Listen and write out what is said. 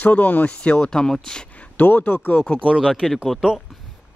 書道の姿勢を保ち、道徳を心がけること。